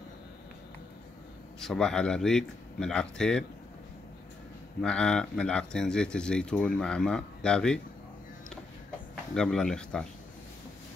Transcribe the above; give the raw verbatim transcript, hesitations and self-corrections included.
صباح على الريق ملعقتين مع ملعقتين زيت الزيتون مع ماء دافي قبل الإفطار.